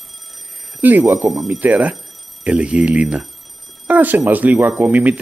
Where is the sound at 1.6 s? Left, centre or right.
Right.